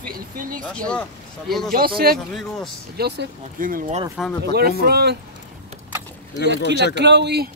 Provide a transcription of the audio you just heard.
El Felix y el Saludos a todos los amigos. El Joseph. Aquí en el waterfront de El Tacoma. Waterfront. Y aquí la Chloe.